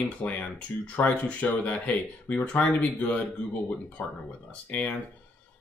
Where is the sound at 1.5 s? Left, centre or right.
Left.